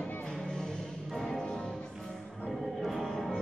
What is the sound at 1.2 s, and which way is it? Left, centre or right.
Music, centre.